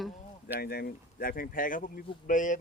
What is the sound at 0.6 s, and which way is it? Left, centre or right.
Speech, left.